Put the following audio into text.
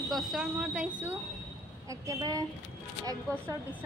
বছৰ মূৰত আহিছোঁ, একেবাৰে এক বছৰ পিছত।